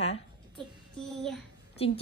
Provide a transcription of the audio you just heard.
จิกจี จ